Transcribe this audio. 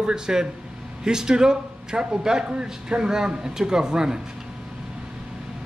Said he stood up, trampled backwards, turned around, and took off running.